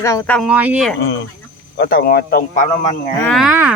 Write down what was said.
เตางอยพี่ ก็เต่างอยตรงปั๊มน้ำมันไง อ่า